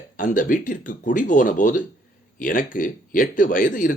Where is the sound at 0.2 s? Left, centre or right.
Left.